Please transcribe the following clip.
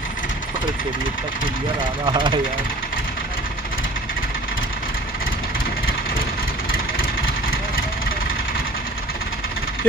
और तेरी इतना क्लियर आ रहा है यार।